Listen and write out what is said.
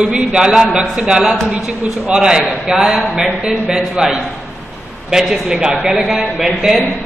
भी डाला, नक्श डाला तो नीचे कुछ और आएगा। क्या आया? Maintain batch wise batches लिखा। क्या लिखा है? मेंटेन।